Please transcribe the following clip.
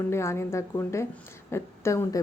ఉండి ఆనియన్ తక్కువ ఉంటే మెత్తగా ఉంటాయి.